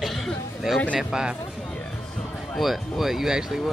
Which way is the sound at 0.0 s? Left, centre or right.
Centre.